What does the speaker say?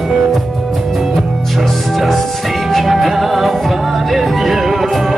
Trust I seek and I find in you.